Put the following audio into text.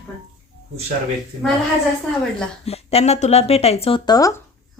हुशार व्यक्ती. मला हा जास्त आवडला. त्यांना तुला भेटायचं होतं.